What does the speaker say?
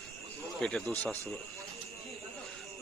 পেটে দুশ্বাস।